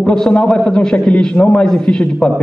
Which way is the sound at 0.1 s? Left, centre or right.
Centre.